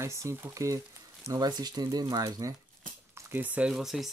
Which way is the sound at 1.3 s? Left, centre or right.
Right.